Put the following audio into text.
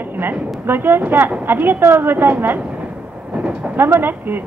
します。ご乗車ありがとうございます。まもなく。